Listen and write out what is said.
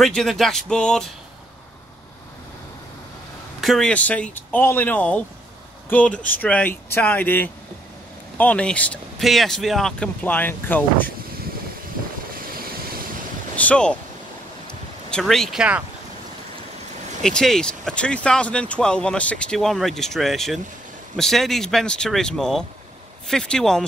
Fridge in the dashboard, courier seat, all in all, good, straight, tidy, honest, PSVR compliant coach. So, to recap, it is a 2012 on a 61 registration, Mercedes-Benz Tourismo, 51